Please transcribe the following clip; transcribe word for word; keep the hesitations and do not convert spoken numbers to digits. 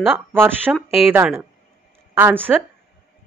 വർഷം ഏതാണ്? ആൻസർ.